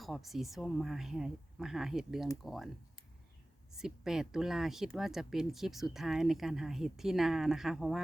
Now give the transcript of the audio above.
ขอบสีส้มมาหาเห็ดเดืองก่อน 18 ตุลาคิดว่าจะเป็นคลิปสุดท้ายในการหาเห็ดที่นานะคะ เพราะว่า